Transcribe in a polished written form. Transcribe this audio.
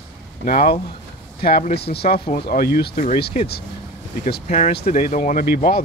Now, tablets and cell phones are used to raise kids because parents today don't want to be bothered.